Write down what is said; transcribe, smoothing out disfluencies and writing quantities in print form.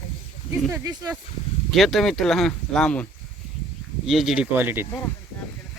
दिसतो दिसतो. घेतो मी तुला. हां, लांबून HD quality.